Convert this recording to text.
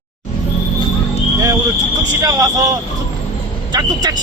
네, 오늘 툭툭시장 와서 짝뚝짝.